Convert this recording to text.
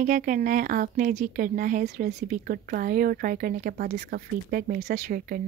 क्या करना है आपने जी, करना है इस रेसिपी को ट्राई, और ट्राई करने के बाद इसका फीडबैक मेरे साथ शेयर करना।